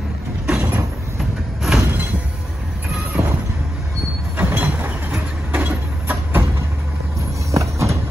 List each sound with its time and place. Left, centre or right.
0.5 s vehicle: right
1.7 s a sound: centre
3.2 s vehicle: right
4.4 s vehicle: right
7.5 s vehicle: right